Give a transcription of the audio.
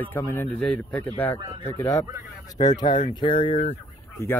Coming in today to pick it up. Spare tire and carrier. You got